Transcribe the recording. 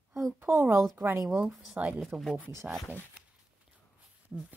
Oh, poor old Granny Wolf, sighed little Wolfie sadly.